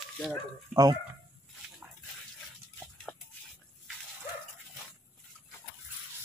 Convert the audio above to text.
Oh.